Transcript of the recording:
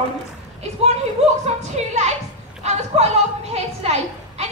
Is one who walks on two legs, and there's quite a lot of them here today.